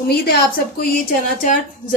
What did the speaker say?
उम्मीद है आप सबको ये चना चाट।